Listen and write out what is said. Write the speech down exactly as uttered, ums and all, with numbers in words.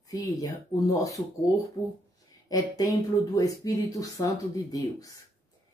Filha, o nosso corpo é templo do Espírito Santo de Deus.